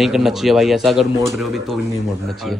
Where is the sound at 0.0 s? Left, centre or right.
Centre.